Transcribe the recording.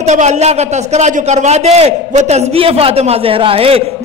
मर्तबा अल्लाह का तज़किरा जो करवा दे वो तस्बीह फातिमा ज़हरा है।